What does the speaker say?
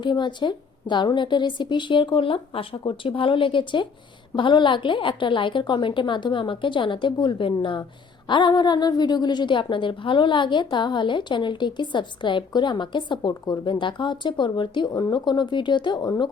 মাছের দারুণ একটা রেসিপি শেয়ার করলাম। আশা করছি ভালো লেগেছে। ভালো লাগলে একটা লাইক আর কমেন্টের মাধ্যমে আমাকে জানাতে ভুলবেন না। আর আমার রান্নার ভিডিওগুলো যদি আপনাদের ভালো লাগে তাহলে চ্যানেলটিকে সাবস্ক্রাইব করে আমাকে সাপোর্ট করবেন। দেখা হচ্ছে পরবর্তী অন্য কোনো ভিডিওতে অন্য।